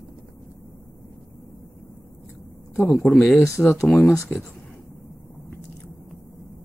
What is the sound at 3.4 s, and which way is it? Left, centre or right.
Speech, left.